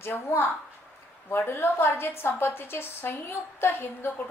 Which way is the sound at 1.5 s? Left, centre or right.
Left.